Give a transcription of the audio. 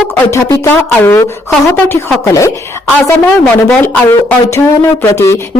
অধ্যাপিকা আৰু সহপাঠীসকলে আজামৰ মনোবল আৰু অধ্যয়নৰ প্ৰতি।